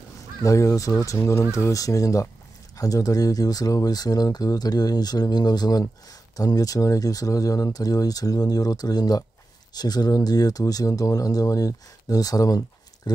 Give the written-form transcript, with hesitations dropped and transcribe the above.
나이어서 정도는 더 심해진다. 한쪽 다리에 깁스를 하고 있으면 그 다리의 인슐린 민감성은 단 며칠 만에 깁스를 하지 않은 다리의 절반 이하로 떨어진다. 식사를 한 뒤에 2시간 동안 앉아만 있는 사람은